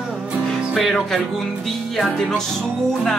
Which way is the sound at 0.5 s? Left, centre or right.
Centre.